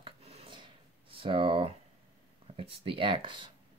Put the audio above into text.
So it's the X.